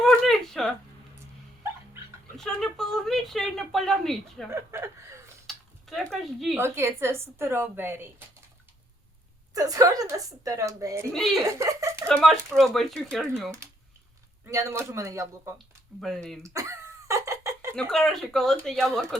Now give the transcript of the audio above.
Полуниця. Це не полуниця і не паляниця. Це якась діч. Окей, це strawberry. Це схоже на strawberry. Ні. Сама ж пробуй цю херню. Я не можу, в мене яблуко. Блін. Ну, коротше, коли ти яблуко.